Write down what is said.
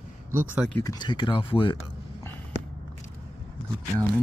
Looks like you can take it off with, look down in.